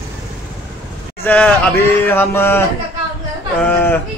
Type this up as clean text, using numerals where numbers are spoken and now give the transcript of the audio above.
अभी हम।